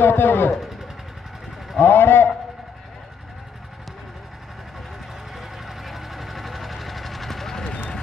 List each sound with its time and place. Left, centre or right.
0.0 s speech: left
0.5 s vehicle: centre
1.8 s a sound: left
5.3 s vehicle: centre